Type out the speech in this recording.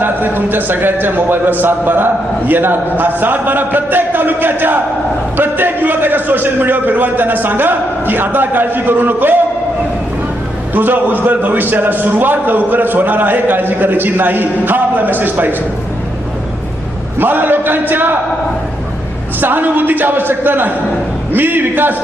रात्री तुमच्या सगळ्यांच्या मोबाईलवर 7/12 येणार. हा 7/12 प्रत्येक तालुक्याच्या प्रत्येक युवकाच्या सोशल मीडियावर फिरवा. त्यांना सांगा की आता काळजी करू नको, तुझं उज्ज्वल भविष्याला सुरुवात लवकरच होणार आहे, काळजी करायची नाही. हा आपला मेसेज पाहिजे. मला लोकांच्या सहानुभूतीची आवश्यकता नाही. मी विकास.